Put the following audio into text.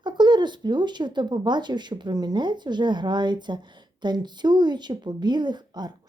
А коли розплющив, то побачив, що промінець уже грається, танцюючи по білих аркушах.